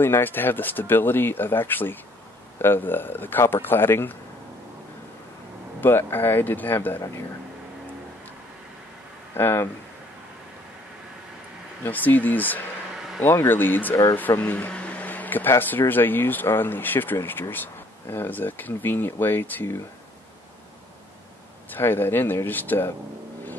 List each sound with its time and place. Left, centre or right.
0.0 s speech: left
5.8 s speech: left
9.3 s speech: left
11.8 s speech: left
14.4 s a sound: left
15.9 s speech: left
21.6 s speech: left